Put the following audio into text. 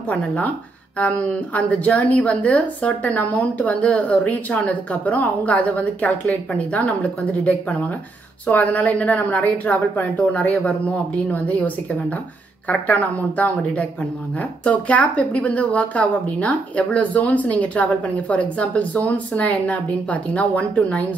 பண்ணலாம். அந்த ஜேர்னி வந்து சர்டன் அமௌண்ட் வந்து ரீச் ஆனதுக்கப்புறம் அவங்க அதை வந்து கால்குலேட் பண்ணி தான் நம்மளுக்கு வந்து டிடெக்ட் பண்ணுவாங்க. ஸோ அதனால் என்னடா நம்ம நிறைய ட்ராவல் பண்ணிட்டோம், நிறைய வருமோ அப்படின்னு வந்து யோசிக்க வேண்டாம். கரெக்டான அமௌண்ட் தான் அவங்க டிடெக்ட் பண்ணுவாங்க. ஸோ கேப் எப்படி வந்து ஒர்க் ஆகும் அப்படின்னா, எவ்வளோ ஜோன்ஸ் நீங்கள் ட்ராவல் பண்ணீங்க. ஃபார் எக்ஸாம்பிள் ஜோன்ஸ்னா என்ன அப்படின்னு பார்த்தீங்கன்னா 1 to 9.